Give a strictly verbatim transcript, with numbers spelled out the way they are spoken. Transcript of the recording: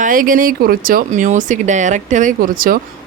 ഗായകനെക്കുറിച്ചോ music ഡയറക്ടറെക്കുറിച്ചോ.